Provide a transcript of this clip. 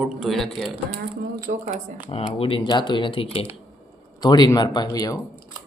ઉડતુંય નથી હવે. હાથમાં હું ચોખા છે. હા, ઉડીને જાતુંય નથી ક્યાંય. ધોડીને મારા પાસે વહી આવો.